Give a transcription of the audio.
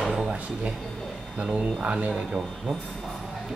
ရောဂါရှိတယ်။နှလုံးအားနည်းတဲ့ရောဂါနော်။